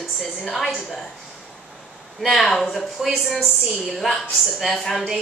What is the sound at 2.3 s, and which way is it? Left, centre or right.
Speech, centre.